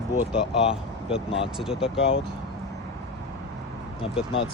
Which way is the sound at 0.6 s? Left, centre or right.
Left.